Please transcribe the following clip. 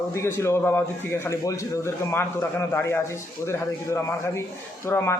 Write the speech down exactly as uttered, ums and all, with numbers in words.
ওদিকে ছিল, ওর বাবা ওদিক থেকে খালি বলছে যে ওদেরকে মার, তোরা কেন দাঁড়িয়ে আছিস, ওদের হাতে কি তোরা মার খাবি, তোরা মার।